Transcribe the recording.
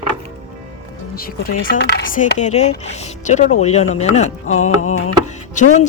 이런 식으로 해서 세 개를 쪼르륵 올려놓으면은 좋은.